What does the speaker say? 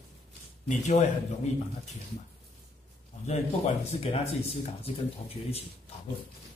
你就会很容易把它填满。所以不管你是给他自己思考，还是跟同学一起讨论。